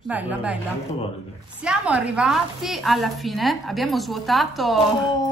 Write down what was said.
Bella, bella. Molto valida. Siamo arrivati alla fine, abbiamo svuotato.